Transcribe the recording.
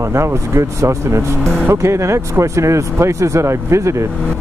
That was good sustenance. Okay, the next question is places that I visited.